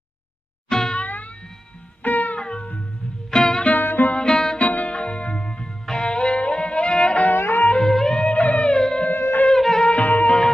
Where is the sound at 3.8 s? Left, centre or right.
Left.